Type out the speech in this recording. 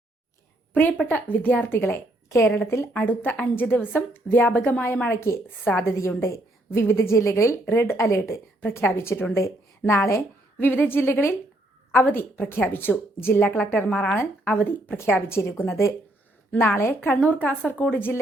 പ്രിയപ്പെട്ട വിദ്യാർത്ഥികളെ, കേരളത്തിൽ അടുത്ത 5 ദിവസം വ്യാപകമായ മഴയ്ക്ക് സാധ്യതയുണ്ട്. വിവിധ ജില്ലകളിൽ റെഡ് അലേർട്ട് പ്രഖ്യാപിച്ചിട്ടുണ്ട്. നാളെ വിവിധ ജില്ലകളിൽ അവധി പ്രഖ്യാപിച്ചു. ജില്ലാ കളക്ടർമാരാണ് അവധി പ്രഖ്യാപിച്ചിരിക്കുന്നത്. നാളെ കണ്ണൂർ, കാസർഗോഡ് ജില്ല.